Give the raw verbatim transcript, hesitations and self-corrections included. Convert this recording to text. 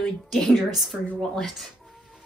Really dangerous for your wallet.